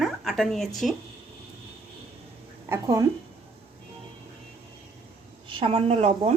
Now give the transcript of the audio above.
আটা নিয়েছি। এখন সামান্য লবণ।